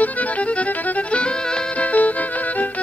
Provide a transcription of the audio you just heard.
(no speech)